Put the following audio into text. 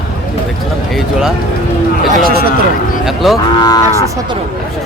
দেখছিলাম এই জোড়া, এই জোড়া কত? 1 লক্ষ 117।